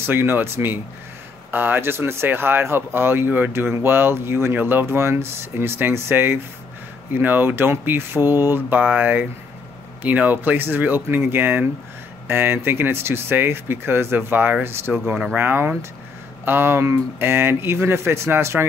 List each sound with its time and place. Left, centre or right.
0.0 s speech: right